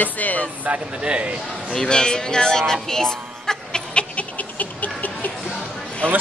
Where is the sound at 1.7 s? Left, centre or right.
Centre.